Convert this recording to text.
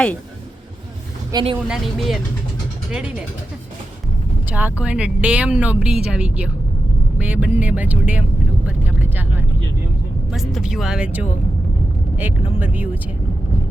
એની હું નાની બેન. રેડી ને? જો આખો એને ડેમનો બ્રિજ આવી ગયો. બંને બાજુ ડેમ અને ઉપરથી આપણે ચાલવાનું. મસ્ત વ્યૂ આવે, જો એક નંબર વ્યૂ છે.